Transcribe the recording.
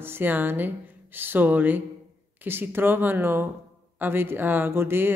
Anziane, sole, che si trovano a godere.